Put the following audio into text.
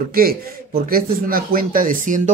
¿Por qué? Porque esta es una cuenta de $100.